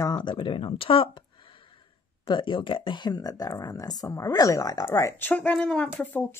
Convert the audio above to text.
Art that we're doing on top, but you'll get the hint that they're around there somewhere. I really like that. Right, chuck that in the lamp for a full